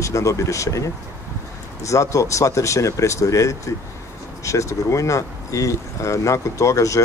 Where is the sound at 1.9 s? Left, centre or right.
Left.